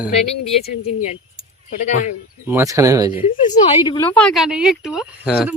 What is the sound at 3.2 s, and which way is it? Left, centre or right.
Speech, left.